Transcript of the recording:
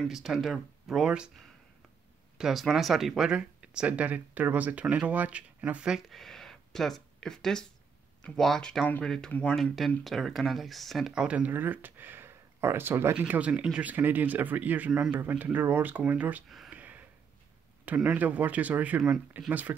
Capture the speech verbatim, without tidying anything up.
These thunder roars. Plus, when I saw the weather, it said that it, there was a tornado watch in effect. Plus, if this watch downgraded to warning, then they're gonna like send out an alert. Alright, so lightning kills and injures Canadians every year. Remember, when thunder roars, go indoors. Tornado watches are issued when atmospheric